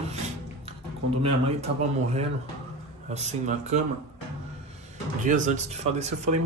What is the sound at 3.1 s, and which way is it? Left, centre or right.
Speech, centre.